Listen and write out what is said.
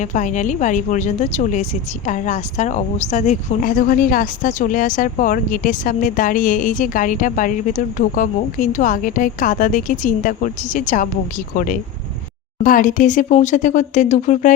Finally বাড়ি পর্যন্ত চলে এসেছি। আর রাস্তার অবস্থা দেখুন, এতখানি রাস্তা চলে আসার পর গেটের সামনে দাঁড়িয়ে এই যে গাড়িটা বাড়ির ভেতর ঢোকাবো, কিন্তু আগেটায় কাদা দেখে চিন্তা করছি যে যাবো কী করে। বাড়িতে এসে পৌঁছাতে করতে দুপুর প্রায়।